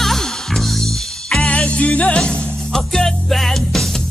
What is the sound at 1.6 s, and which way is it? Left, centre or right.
Music, centre.